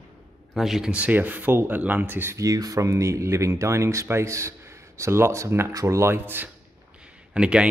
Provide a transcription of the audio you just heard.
And as you can see, a full Atlantis view from the living dining space. So lots of natural light. And again,